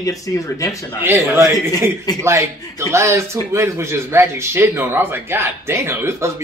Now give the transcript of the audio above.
Get to see his redemption arc. Yeah, like the last 2 minutes was just Magic shitting on her. I was like, God damn, this must be.